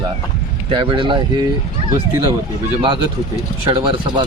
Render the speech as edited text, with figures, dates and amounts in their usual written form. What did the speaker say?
त्यावेळेला हे वस्तीला होते, म्हणजे मागत होते. शनिवारचा.